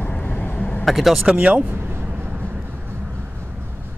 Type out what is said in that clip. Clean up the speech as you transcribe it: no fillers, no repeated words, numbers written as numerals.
Aqui tá os caminhão.